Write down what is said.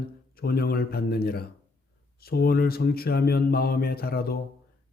존영을 받느니라. 소원을 성취하면 마음에 달아도.